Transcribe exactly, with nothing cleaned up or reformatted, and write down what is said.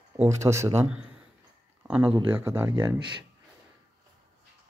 Orta Asya'dan Anadolu'ya kadar gelmiş.